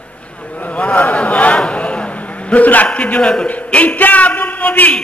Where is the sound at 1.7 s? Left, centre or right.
Left.